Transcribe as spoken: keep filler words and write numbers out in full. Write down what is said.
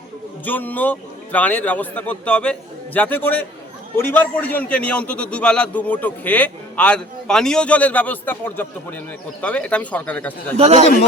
জন্য ত্রাণের ব্যবস্থা করতে হবে, যাতে করে পরিবার পরিজনকে নিয়ে অন্তত দুবেলা দুমুঠো খেয়ে আর পানীয় জলের ব্যবস্থা পর্যাপ্ত পরিমাণে করতে হবে। এটা আমি সরকারের কাছে চাই।